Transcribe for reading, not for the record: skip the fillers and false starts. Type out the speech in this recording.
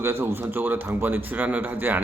에서 우선적으로 당번에 출연을 하지.